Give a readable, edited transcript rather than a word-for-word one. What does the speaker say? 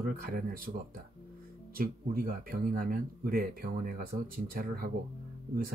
가려낼 수가 없다. 즉 우리가 병이 나면 의뢰 병원에 가서 진찰을 하고 의사.